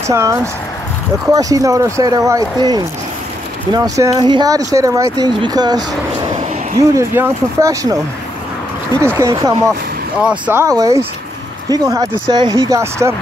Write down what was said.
Times, of course he know to say the right things. You know what I'm saying? He had to say the right things because you the young professional. He just can't come off all sideways. He gonna have to say he got stuff.